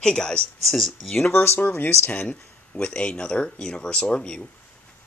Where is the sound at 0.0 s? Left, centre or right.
Centre.